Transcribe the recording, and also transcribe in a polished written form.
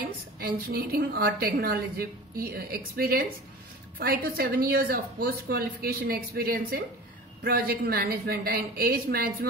Engineering or technology experience, 5 to 7 years of post qualification experience in project management, and age maximum.